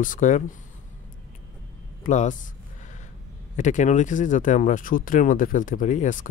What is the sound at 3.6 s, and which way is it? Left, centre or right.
Speech, left.